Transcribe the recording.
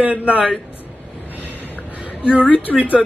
And night. You retweeted.